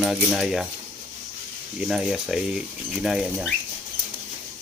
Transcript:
Na ginaya niya.